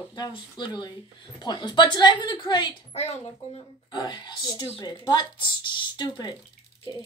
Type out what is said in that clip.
That was literally pointless. But today I'm going to create. Are you on Local Network? Stupid. Yes, okay. But stupid. Okay.